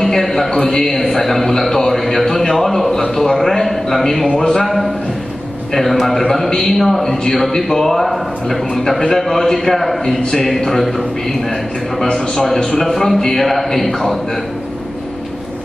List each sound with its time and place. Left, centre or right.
0.0 s a sound: centre
0.7 s a man's voice: centre
1.6 s a sound: centre
3.3 s a man's voice: centre
4.6 s a man's voice: centre
12.0 s a man's voice: centre